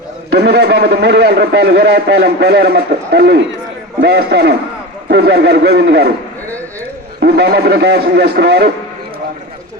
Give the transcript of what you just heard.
తొమ్మిదో బహుమతి 3000 రూపాయలు వీరాయపాలెం పోలేరమ్మ తల్లి దేవస్థానం పూజారి గారు గోవింద్ గారు ఈ బహుమతిని కైవసం చేసుకున్నారు.